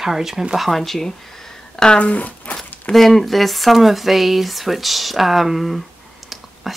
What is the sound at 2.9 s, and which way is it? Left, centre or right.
Speech, centre.